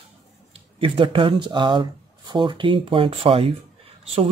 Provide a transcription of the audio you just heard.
If the turns are 14.5, so